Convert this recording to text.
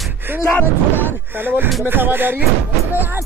पहले बोल, बीच में से आवाज आ रही है।